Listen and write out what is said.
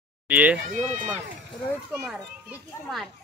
ये हरिओम कुमार, रोहित कुमार, विकी कुमार।